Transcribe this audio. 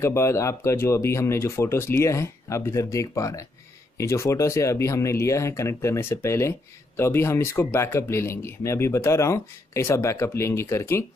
के बाद आपका जो अभी हमने जो फ़ोटोज़ लिया है आप इधर देख पा रहे हैं, ये जो फ़ोटोज़ है अभी हमने लिया है कनेक्ट करने से पहले। तो अभी हम इसको बैकअप ले लेंगे। मैं अभी बता रहा हूँ कैसा बैकअप लेंगे करके।